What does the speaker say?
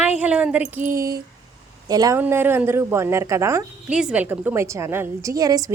Hi hello అందరికీ, ఎలా ఉన్నారు? అందరూ బాగున్నారు కదా? Please welcome to my channel GRS.